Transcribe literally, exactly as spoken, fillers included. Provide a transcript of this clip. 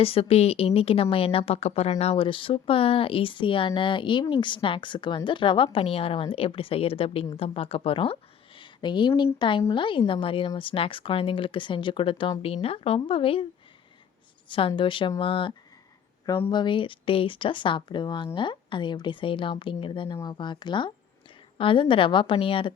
Recipe இன்றைக்கி நம்ம என்ன பார்க்க போகிறோன்னா, ஒரு சூப்பர் ஈஸியான ஈவினிங் ஸ்நாக்ஸுக்கு வந்து ரவா பணியாரம் வந்து எப்படி செய்கிறது அப்படிங்கிறது தான் பார்க்க போகிறோம். இந்த ஈவினிங் டைமில் இந்த மாதிரி நம்ம ஸ்நாக்ஸ் குழந்தைங்களுக்கு செஞ்சு கொடுத்தோம் அப்படின்னா ரொம்பவே சந்தோஷமாக ரொம்பவே டேஸ்ட்டாக சாப்பிடுவாங்க. அதை எப்படி செய்யலாம் அப்படிங்கிறத நம்ம பார்க்கலாம். அது இந்த ரவா பணியாரத்தை.